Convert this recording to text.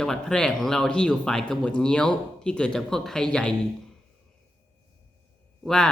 จังหวัดแพร่ของเราที่อยู่ฝ่ายกบฏเงี้ยวที่เกิดจากพวกไทยใหญ่ ว่า